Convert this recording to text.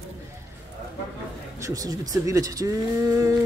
شوف جبت السرديله تحتي.